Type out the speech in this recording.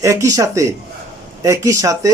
একই সাথে।